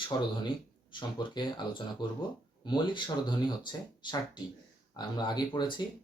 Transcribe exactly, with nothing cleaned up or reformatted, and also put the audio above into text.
স্বরধ্বনি সম্পর্কে আলোচনা করব। মৌলিক স্বরধ্বনি হচ্ছে ষাটটি। আর আমরা আগেই পড়েছি।